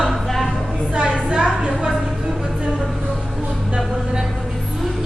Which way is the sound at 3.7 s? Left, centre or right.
Centre.